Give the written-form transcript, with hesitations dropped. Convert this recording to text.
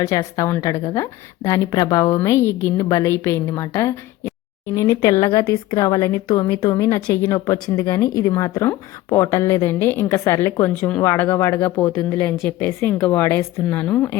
చేస్తూ ఉంటాడు కదా, దాని ప్రభావమే ఈ గిన్నె బలైపోయింది అన్నమాట. గిన్నెని తెల్లగా తీసుకురావాలని తోమి తోమి నా చెయ్యి నొప్పి వచ్చింది, కానీ ఇది మాత్రం పోవటం లేదండి. ఇంకా సర్లే కొంచెం వాడగా వాడగా పోతుందిలే అని చెప్పేసి ఇంకా వాడేస్తున్నాను.